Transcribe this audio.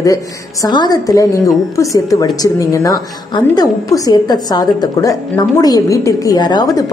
சாதத்துல நீங்க உப்பு சேர்த்து வடிச்சிருந்தீங்கன்னா அந்த உப்பு சேர்த்த சாதத்தை கூட நம்முடைய வீட்டிற்கு யாராவது